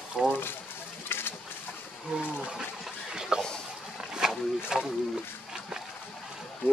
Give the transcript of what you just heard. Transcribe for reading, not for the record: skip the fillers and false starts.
Thôi. Không.